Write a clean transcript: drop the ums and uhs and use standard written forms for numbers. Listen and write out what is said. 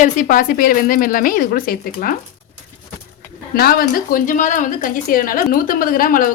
அரிசி, பாசிப்பயிறு, வெந்தயம் எல்லாமே இது கூட சேர்த்துக்கலாம். நான் வந்து கொஞ்சமாக தான் வந்து கஞ்சி செய்யறதுனால 150 கிராம் அளவுக்கு.